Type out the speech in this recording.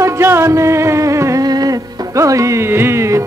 जाने कोई।